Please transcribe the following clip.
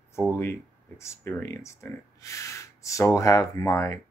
Fully experienced in it. So have my